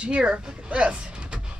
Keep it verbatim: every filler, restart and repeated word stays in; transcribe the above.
Here, look at this.